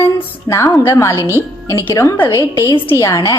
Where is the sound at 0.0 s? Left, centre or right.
Left.